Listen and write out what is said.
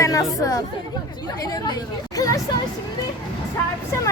Nasıl? Arkadaşlar şimdi çarpışan.